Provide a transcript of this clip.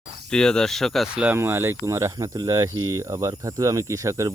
প্রিয় দর্শক, আসসালামু আলাইকুম রহমতুল্লাহি আবরকাতু। আমি কৃষকের।